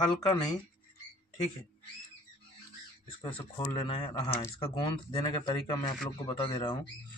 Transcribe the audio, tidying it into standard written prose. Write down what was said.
हल्का नहीं, ठीक है। इसको ऐसे खोल लेना है। हाँ, इसका गोंद देने का तरीका मैं आप लोग को बता दे रहा हूँ।